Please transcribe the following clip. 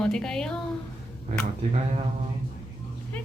어디 가요? 왜 어디 가요?